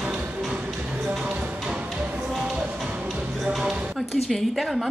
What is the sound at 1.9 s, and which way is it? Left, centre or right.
Music, right.